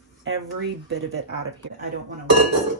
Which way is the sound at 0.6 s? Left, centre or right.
Right.